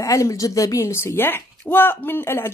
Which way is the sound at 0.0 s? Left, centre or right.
Left.